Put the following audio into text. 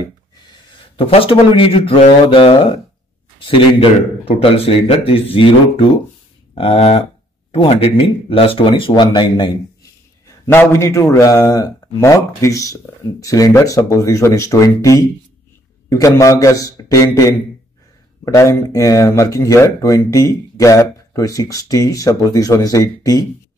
So first of all, we need to draw the cylinder, total cylinder, this 0 to 200 mean last one is 199. Now we need to mark this cylinder. Suppose this one is 20. You can mark as 10, 10, but I am marking here 20 gap to 60. Suppose this one is 80.